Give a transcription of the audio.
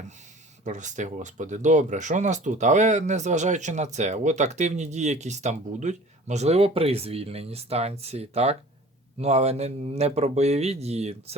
Прости господи. Добре, що у нас тут? Але незважаючи на це, от активні дії якісь там будуть, можливо, при звільненні станції, так? Ну, але не про бойові дії. Це.